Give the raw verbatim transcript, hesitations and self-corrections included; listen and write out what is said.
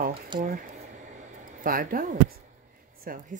All for five dollars. So he's